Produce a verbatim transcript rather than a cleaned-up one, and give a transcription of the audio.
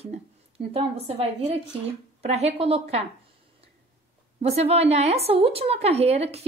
Então, você vai vir aqui pra recolocar. Você vai olhar essa última carreira que